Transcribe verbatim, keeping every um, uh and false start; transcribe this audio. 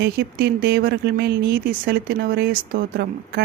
எகிப்தின் தேவர்கள் மேல் நீதி செலுத்தினவரே ஸ்தோத்திரம்.